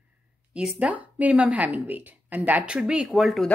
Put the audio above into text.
is the minimum Hamming weight, and that should be equal to the